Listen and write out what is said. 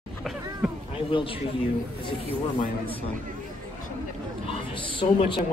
I will treat you as if you were my own son. Oh, there's so much I want.